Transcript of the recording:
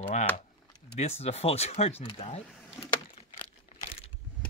Wow. This is a full charge and it died?